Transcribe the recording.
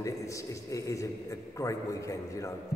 It is a great weekend, you know.